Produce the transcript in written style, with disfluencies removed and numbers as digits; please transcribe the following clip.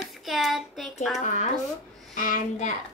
Can take off and.